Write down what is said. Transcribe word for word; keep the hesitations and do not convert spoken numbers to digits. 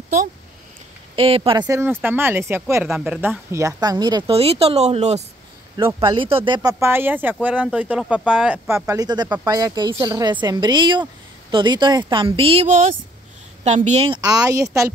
Eh, para hacer unos tamales, ¿se acuerdan, verdad? Y ya están, mire, toditos los, los, los palitos de papaya, ¿se acuerdan? Toditos los papá, pa, palitos de papaya que hice el resembrillo, toditos están vivos. También ahí está el